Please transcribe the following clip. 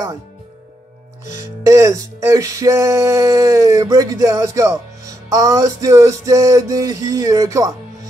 It's a shame. Break it down. Let's go. I'm still standing here. Come on.